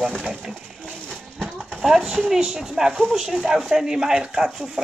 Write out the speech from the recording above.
نقيقي. هادشي اللي شريت معكم. وشريت عاوتاني معلقات.